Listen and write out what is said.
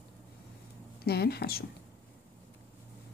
2 حشو.